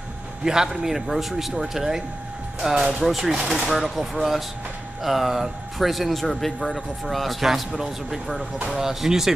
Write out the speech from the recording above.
You happen to be in a grocery store today. Grocery is a big vertical for us. Prisons are a big vertical for us. Okay. Hospitals are a big vertical for us. When you say